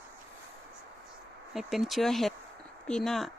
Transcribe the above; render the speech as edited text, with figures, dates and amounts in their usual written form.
ให้เป็นเชื้อเห็ดปีหน้า